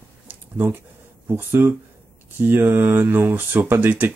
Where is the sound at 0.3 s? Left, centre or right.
Right.